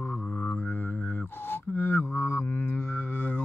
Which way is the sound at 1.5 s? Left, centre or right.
Left.